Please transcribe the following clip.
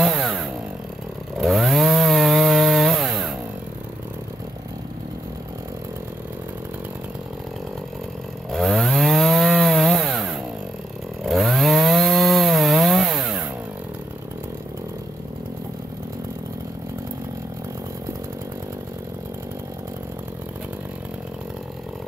(no speech)